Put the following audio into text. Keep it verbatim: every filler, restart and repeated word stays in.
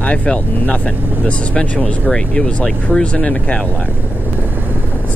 I felt nothing. The suspension was great. It was like cruising in a Cadillac.